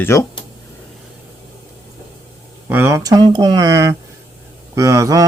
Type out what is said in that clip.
되죠. 그래서 천공을 그려서.